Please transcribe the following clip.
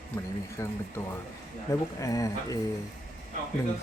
วันนี้มีเครื่องเป็นตัว MacBook Air A 1